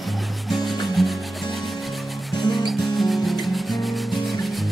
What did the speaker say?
(no speech)